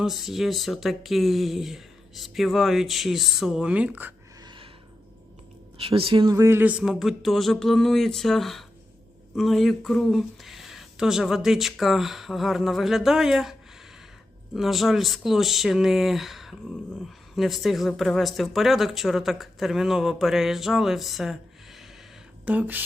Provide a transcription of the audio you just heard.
У нас є отакий співаючий сомік. Щось він виліз, мабуть, теж планується на ікру. Теж водичка гарно виглядає. На жаль, скло ще не встигли привести в порядок. Вчора так терміново переїжджали все. Так.